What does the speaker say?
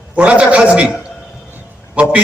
कोणाच्या खाजगी? मग.